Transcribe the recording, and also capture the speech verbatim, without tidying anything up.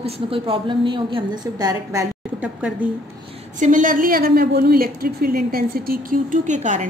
इसमें कोई प्रॉब्लम नहीं होगी, हमने सिर्फ direct value put up कर दी है। सिमिलरली अगर मैं बोलूँ electric field intensity Q two के कारण।